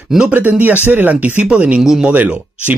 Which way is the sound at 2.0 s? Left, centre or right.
Centre.